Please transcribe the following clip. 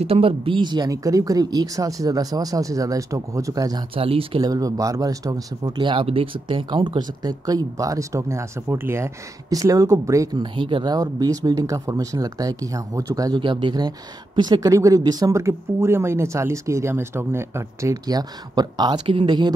सितंबर 20 यानी करीब करीब एक साल से ज़्यादा, सवा साल से ज़्यादा स्टॉक हो चुका है, जहां 40 के लेवल पर बार बार स्टॉक ने सपोर्ट लिया। आप देख सकते हैं, काउंट कर सकते हैं, कई बार स्टॉक ने यहाँ सपोर्ट लिया है। इस लेवल को ब्रेक नहीं कर रहा है और बेस बिल्डिंग का फॉर्मेशन लगता है कि यहाँ हो चुका है, जो कि आप देख रहे हैं पिछले करीब करीब दिसंबर के पूरे महीने 40 के एरिया में स्टॉक ने ट्रेड किया। और आज के दिन देखेंगे।